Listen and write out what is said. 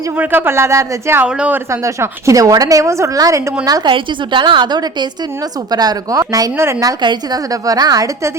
முழுக்க பல்லாதான் இருந்துச்சு. அவ்வளோ ஒரு சந்தோஷம். இதை உடனேவும் சுடலாம், 2-3 நாள் கழிச்சு சுட்டாலும் அதோட டேஸ்ட் இன்னும் சூப்பராக இருக்கும். நான் இன்னும் 2 நாள் கழிச்சு தான் சுட போகிறேன். அடுத்தது.